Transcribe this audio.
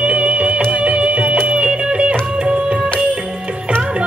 নদী হব আমি।